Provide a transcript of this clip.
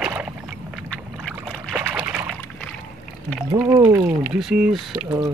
No, this is